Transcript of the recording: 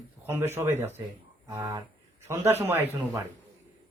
কম বেশ সবে দেখছে। আর সন্ধ্যার সময় আইছইন ও বাড়ি।